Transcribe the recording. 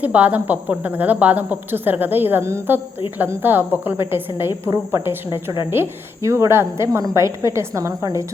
బాదం పప్పు ఉంటుంది కదా, బాదం పప్పు చూసారు కదా, ఇదంతా ఇట్లంతా బొక్కలు పెట్టేసిండాయి, పురుగు పట్టేసిండాయి చూడండి. ఇవి కూడా అంతే, మనం బయట పెట్టేసినాం అనుకోండి.